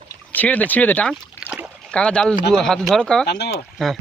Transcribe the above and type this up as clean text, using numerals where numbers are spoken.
ছিঁড়ে দে, ছিঁড়ে দে, টান। কাকা জাল দু হাতে ধরো কাকা। হ্যাঁ।